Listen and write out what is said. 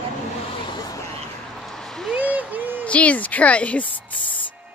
Jesus Christ.